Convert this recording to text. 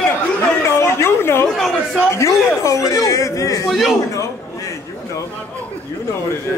You know. You know what's up. You know what it is. Yeah, For you. You know. Yeah, you know. You know what it is.